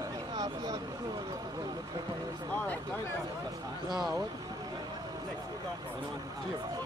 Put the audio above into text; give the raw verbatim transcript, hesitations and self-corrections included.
No, what?